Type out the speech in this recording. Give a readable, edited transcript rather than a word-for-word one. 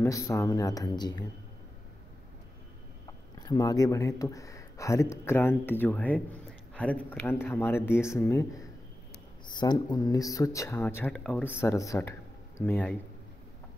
MS Swaminathan जी हैं। हम आगे बढ़ें तो हरित क्रांति जो है, हरित क्रांति हमारे देश में सन 1966 और 67 में आई।